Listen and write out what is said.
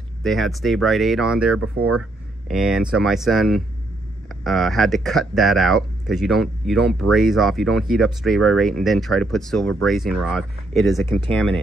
They had Staybrite 8 on there before, and so my son had to cut that out because you don't braze off, you don't heat up Staybrite 8 and then try to put silver brazing rod. It is a contaminant.